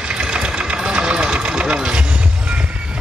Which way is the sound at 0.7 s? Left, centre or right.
Centre.